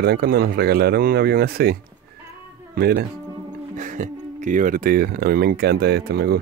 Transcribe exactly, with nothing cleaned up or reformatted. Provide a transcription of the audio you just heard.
¿Recuerdan cuando nos regalaron un avión así? Miren, qué divertido. A mí me encanta esto, me gusta.